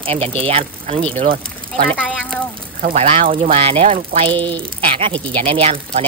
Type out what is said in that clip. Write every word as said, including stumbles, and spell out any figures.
Em dẫn chị đi ăn, ăn gì được luôn. Còn tao đi ăn luôn. Không phải bao, nhưng mà nếu em quay ạc á thì chị dẫn em đi ăn. Còn.